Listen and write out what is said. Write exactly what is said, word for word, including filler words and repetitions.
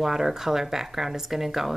Watercolor background is gonna go.